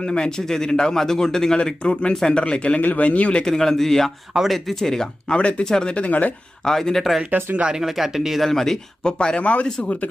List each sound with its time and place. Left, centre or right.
0.0 s a man's voice: centre
1.5 s speech: left
2.8 s speech: left
3.4 s a man's voice: centre
5.3 s speech: left
5.6 s a man's voice: centre
5.9 s speech: left
6.7 s a man's voice: centre
7.3 s speech: right
7.7 s speech: centre
8.4 s a man's voice: centre
9.0 s speech: left
9.4 s speech: left